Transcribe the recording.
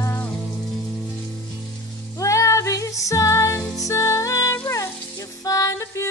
Where besides a wreck you find a